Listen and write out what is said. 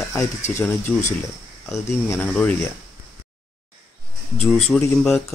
അരിച്ച് വെച്ചാൽ ജ്യൂസില്ലേ, അത് ഇങ്ങനെ അങ്ങോട്ട് ഒഴിക്കുക. ജ്യൂസ് കുടിക്കുമ്പോൾ.